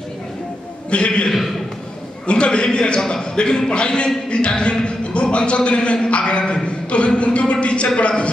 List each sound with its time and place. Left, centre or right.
0.8 s a man's voice: left